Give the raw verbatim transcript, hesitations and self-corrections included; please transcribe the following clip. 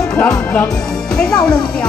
人人，欸，落两条。